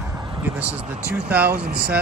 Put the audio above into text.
Again, this is the 2007.